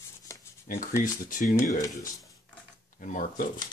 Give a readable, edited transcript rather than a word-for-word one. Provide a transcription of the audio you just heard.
and crease the two new edges and mark those.